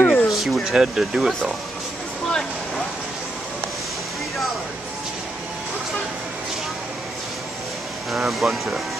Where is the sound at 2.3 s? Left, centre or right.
Centre.